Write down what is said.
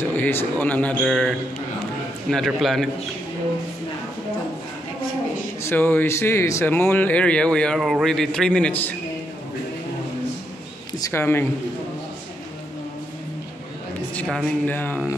He's on another planet. So you see, it's a mall area. We are already 3 minutes. It's coming. It's coming down.